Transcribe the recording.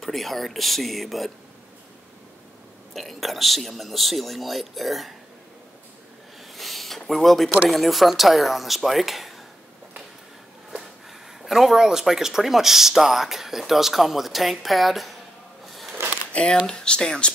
Pretty hard to see, but you can kind of see them in the ceiling light there. We will be putting a new front tire on this bike. And overall, this bike is pretty much stock. It does come with a tank pad and stand.